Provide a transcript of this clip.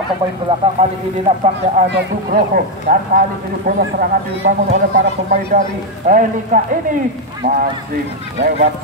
Pemain belakang kali ini nampaknya ada Nugroho, dan kali ini bola serangan dibangun oleh para pemain dari Elika ini masih lewat.